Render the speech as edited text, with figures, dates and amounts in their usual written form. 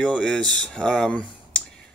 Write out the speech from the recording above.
Is.